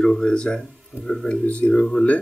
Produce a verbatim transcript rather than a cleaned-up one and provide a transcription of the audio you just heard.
হয়ে যায়, হরের ভ্যালু জিরো হলে।